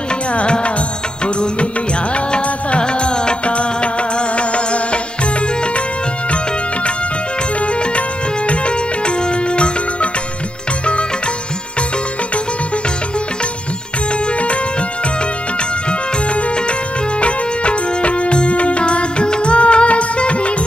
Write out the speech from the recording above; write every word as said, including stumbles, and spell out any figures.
गुरु मिलिया दाता।